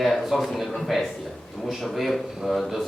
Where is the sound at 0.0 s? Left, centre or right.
Centre.